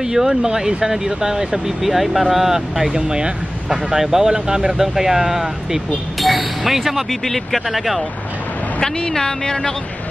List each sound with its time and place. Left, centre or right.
0.0 s speech: centre
8.8 s speech: centre